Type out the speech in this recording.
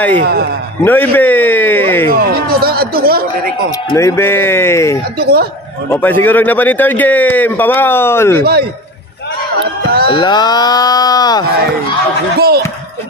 Nueve. Nueve. O pa siguro na pa ni third game. Pamaol. Ala. Go.